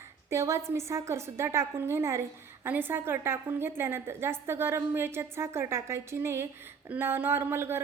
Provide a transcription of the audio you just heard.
तेव्हाच मी साखरसुद्धा टाकून घेणार आहे. आणि साखर टाकून घेतल्यानंतर जास्त गरम याच्यात साखर टाकायची नाही, नॉर्मल गरम.